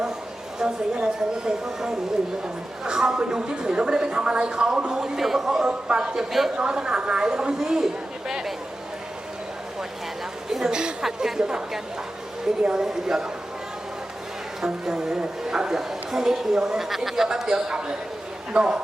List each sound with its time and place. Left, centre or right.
0.6 s speech: centre
10.5 s speech: centre
14.9 s speech: centre